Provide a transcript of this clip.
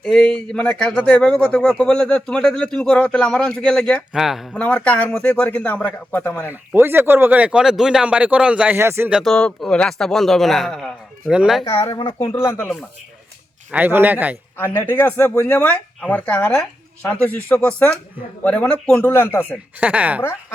এই মানে কাজটা তো এভাবে কত বললে যে তোমারটা দিলে তুমি করো, তাহলে আমার অংশ কে লাগে? হ্যাঁ হ্যাঁ। মানে আমার কাহার মতোই করে, কিন্তু আমরা কথা মানে না। ওই যে করবো করে করে দুই নাম্বারে করন যায়, হ্যাঁ চিন্তা তো রাস্তা বন্ধ হবে না। হ্যাঁ। বুঝলেন না? কাহারে মানে কন্ট্রোল আনতাম না। আইফোন একাই। আর না ঠিক আছে বোন জামাই আমার কাহারে শান্ত শিষ্ট করছেন, পরে মানে কন্ট্রোল আনতাছেন আমরা।